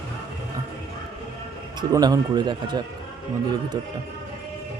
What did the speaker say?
চলুন এখন ঘুরে দেখা যাক মন্দিরের ভিতরটা।